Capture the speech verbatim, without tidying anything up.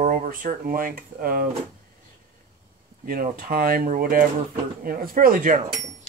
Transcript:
Or over a certain length of, you know, time or whatever. For, you know, it's fairly general.